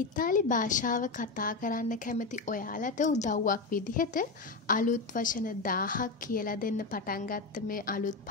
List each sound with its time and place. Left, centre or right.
0.1 s a woman's voice: left